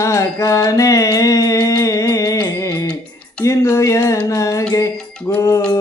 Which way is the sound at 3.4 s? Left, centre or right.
Left.